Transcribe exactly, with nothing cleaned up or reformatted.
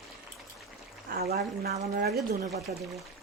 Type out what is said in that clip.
আবার নামানোর আগে ধনে পাতা দেবো।